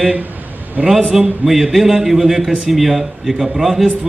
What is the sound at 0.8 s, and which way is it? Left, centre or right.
Speech, right.